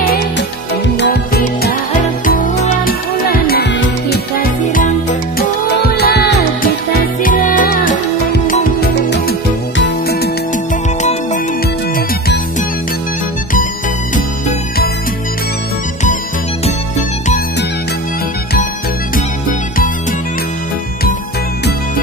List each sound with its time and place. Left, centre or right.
0.0 s music: left
11.0 s music: left